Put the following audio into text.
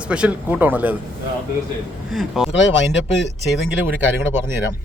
Special കൂട്ടമാണല്ലേ അത്? തീർച്ചയായും. നിങ്ങളെ വൈൻഡപ്പ് ചെയ്തെങ്കിലും ഒരു കാര്യം കൂടെ പറഞ്ഞുതരാം.